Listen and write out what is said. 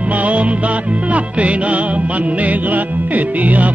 Más honda la pena más negra que te.